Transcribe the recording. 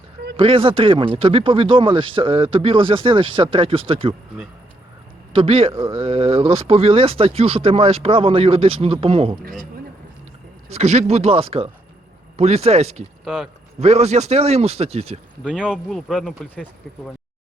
При затриманні тобі повідомили, тобі роз'яснили 63 статтю. Ні. Тобі розповіли статтю, що ти маєш право на юридичну допомогу. Ні. Скажіть, будь ласка, поліцейський, Так. ви роз'яснили йому статті ці? До нього було проведено поліцейське піклування.